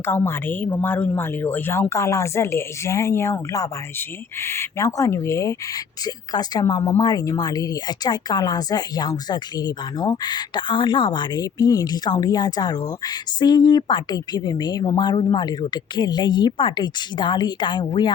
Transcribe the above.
ကောင်းပါတယ်မမတို့ညီမလေးတို့အရောင်ကာလာဆက်လည်းအရမ်းအရမ်းကိုလှပါတယ်ရှင်။မြောက်ခွညူရဲ့ customer မမတွေညီမလေးတွေအကြိုက်ကာလာဆက်အရောင်ဆက်ကလေးတွေပါနော်။တအားလှပါတယ်။ပြီးရင်ဒီကောင်လေးကကြတော့ဆေးရေးပါတိတ်ဖြစ်ပေမဲ့မမတို့ညီမလေးတို့တကယ်လက်ရေးပါတိတ်ချည်သားလေးအတိုင်းဝေးရ။